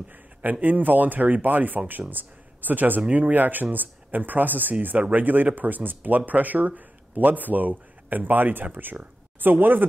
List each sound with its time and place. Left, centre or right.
0.1 s speech: right